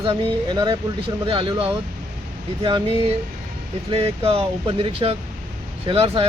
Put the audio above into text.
आज आम्ही NRI police स्टेशनमध्ये आलेलो आहोत. इथे आम्ही इथले एक उपनिरीक्षक शेलार साहेब.